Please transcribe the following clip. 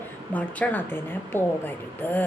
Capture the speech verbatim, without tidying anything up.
ഭക്ഷണത്തിന് പോകരുത്.